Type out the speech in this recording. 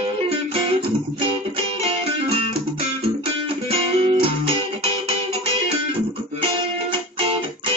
(no speech)